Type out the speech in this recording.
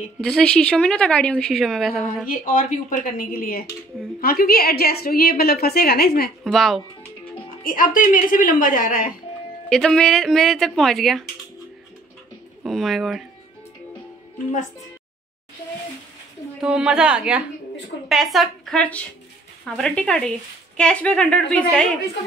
जैसे शीशों में नहीं होता, गाड़ियों के शीशों में वैसा वैसा। ये और भी ऊपर करने के लिए है। हाँ, क्योंकि एडजस्ट ये मतलब फंसेगा ना इसमें। वाओ, अब तो ये मेरे से भी लंबा जा रहा है। ये तो मेरे तक पहुंच गया। ओह my God, मस्त। तो मजा आ गया। पैसा खर्च। हाँ, वारंटी कार्ड है ये, कैशबैक 100 रुपीज का है ये।